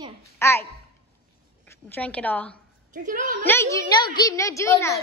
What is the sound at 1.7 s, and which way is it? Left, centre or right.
Speech, centre.